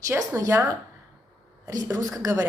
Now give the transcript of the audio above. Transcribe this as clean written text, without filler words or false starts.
Чесно, я русскоговорящая.